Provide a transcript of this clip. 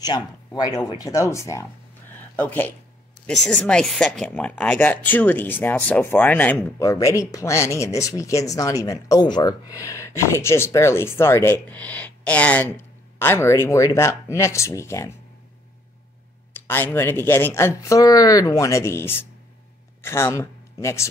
Jump right over to those now. Okay, this is my second one. I got two of these now so far, and I'm already planning, and this weekend's not even over. It just barely started, and I'm already worried about next weekend. I'm going to be getting a third one of these come next